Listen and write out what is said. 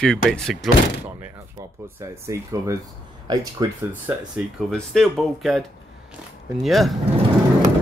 Few bits of gloss on it, that's why I put a set of seat covers. 80 quid for the set of seat covers, steel bulkhead, and yeah.